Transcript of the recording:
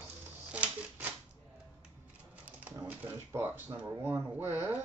Salty. And we finish box number 1 with.